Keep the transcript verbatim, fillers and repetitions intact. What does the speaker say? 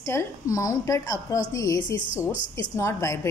Mounted across the A C source is not vibrating.